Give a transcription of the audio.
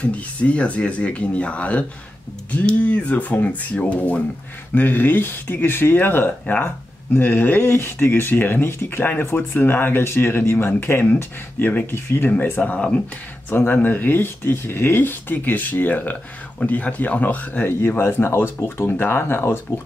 Finde ich sehr, sehr, sehr genial. Diese Funktion. Eine richtige Schere, ja? Eine richtige Schere, nicht die kleine Futzelnagelschere, die man kennt, die ja wirklich viele Messer haben, sondern eine richtig, richtige Schere. Und die hat hier auch noch jeweils eine Ausbuchtung da, eine Ausbuchtung.